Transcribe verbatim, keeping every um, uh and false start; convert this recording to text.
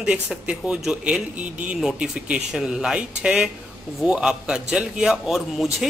देख सकते हो जो L E D notification light है वो आपका जल गया और मुझे।